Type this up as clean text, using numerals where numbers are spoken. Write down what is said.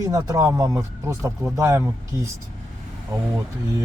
Травма, ми просто вкладаємо кість. От, і